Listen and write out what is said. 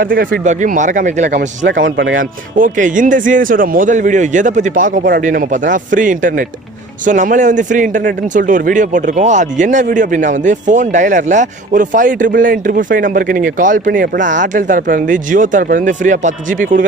கருத்துக்கள் ஃபீட்பேக்கையும் மறக்காம கீழே கமெண்ட் செக்ஷனில் கமெண்ட் பண்ணுங்கள். ஓகே, இந்த சீரிஸோட முதல் வீடியோ எதை பற்றி பார்க்க போகிறோம் அப்படின்னு நம்ம பார்த்தோன்னா free internet. So நம்மளே வந்து ஃப்ரீ இன்டர்நெட்னு சொல்லிட்டு ஒரு வீடியோ போட்டிருக்கோம். அது என்ன வீடியோ அப்படின்னா வந்து ஃபோன் டயலரில் ஒரு 5999 555 நம்பருக்கு நீங்கள் கால் பண்ணி அப்படின்னா ஏர்டெல் தரப்புலேருந்து ஜியோ தரப்புலேருந்து ஃப்ரீயாக 10 GB கொடுக்குற.